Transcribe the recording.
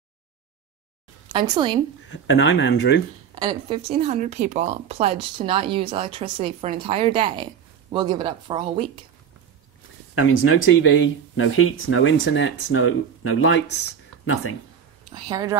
I'm Taline. And I'm Andrew. And if 1,500 people pledge to not use electricity for an entire day, we'll give it up for a whole week. That means no TV, no heat, no internet, no lights, nothing. No hair.